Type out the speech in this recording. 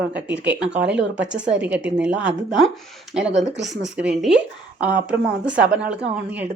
கட்டியிருக்கேன். நான் காலையில் ஒரு பச்சை சாரி கட்டியிருந்தேன்ல, அதுதான் எனக்கு வந்து கிறிஸ்மஸ்க்கு வேண்டி. அப்புறமா வந்து சபநாளுக்கும் ஒன்று எடுத்து.